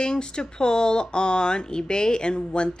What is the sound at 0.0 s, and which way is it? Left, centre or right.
A woman's voice, left.